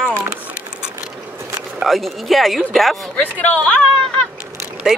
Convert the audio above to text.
Yeah, you deaf. Risk it all. Ah! They